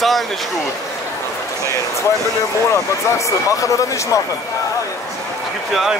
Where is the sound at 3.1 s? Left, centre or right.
Left.